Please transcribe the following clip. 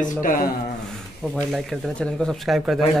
वो भाई लाइक कर देना, चैनल को सब्सक्राइब कर देना।